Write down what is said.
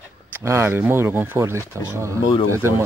Ah, el módulo confort de esta. El módulo confort.